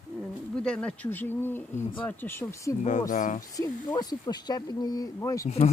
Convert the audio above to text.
Буде на чужині і бачиш, що всі босі, всі босі по щебені можеш.